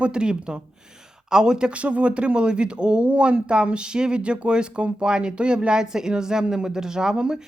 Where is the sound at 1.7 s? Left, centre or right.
Right; by 7.4 s centre.